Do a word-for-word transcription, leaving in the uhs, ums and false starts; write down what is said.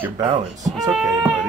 Your balance. It's okay, buddy.